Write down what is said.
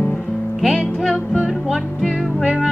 Can't help but wonder where.